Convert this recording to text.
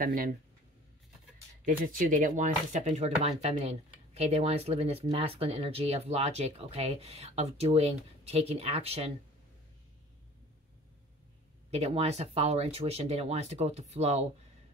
Feminine. This is too, they didn't want us to step into our divine feminine. Okay, they want us to live in this masculine energy of logic, okay, of doing, taking action. They didn't want us to follow our intuition. They didn't want us to go with the flow.